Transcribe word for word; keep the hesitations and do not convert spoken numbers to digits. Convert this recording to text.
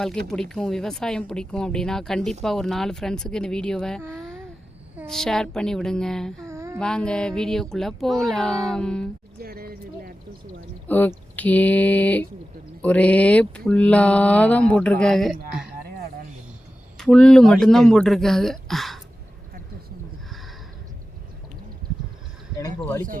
வாழ்க்கை பிடிக்கும், விவசாயம் பிடிக்கும் அப்படின்னா கண்டிப்பாக ஒரு நாலு ஃப்ரெண்ட்ஸுக்கு இந்த வீடியோவை ஷேர் பண்ணி விடுங்க. வாங்க வீடியோக்குள்ளே போகலாம். ஓகே, ஒரே புல்லாக தான் போட்டிருக்காங்க. புல் மட்டும்தான் போட்டிருக்காங்க. எனக்கு இப்போ வலி.